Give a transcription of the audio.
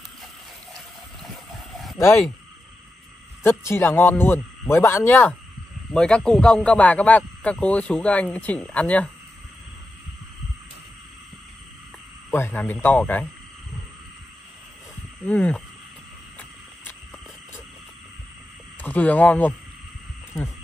Đây, rất chi là ngon luôn. Mời bạn nhá. Mời các cụ, các ông, các bà, các bác, các cô, các chú, các anh, các chị ăn nhá. Ui, làm miếng to cái. Cực kỳ là ngon luôn.